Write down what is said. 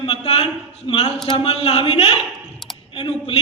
મકાન, માલ સામાન લાવીને એનું.